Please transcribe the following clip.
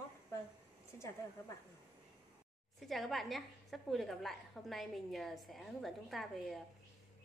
Vâng, xin chào tất cả các bạn. Xin chào các bạn nhé, rất vui được gặp lại. Hôm nay mình sẽ hướng dẫn chúng ta về.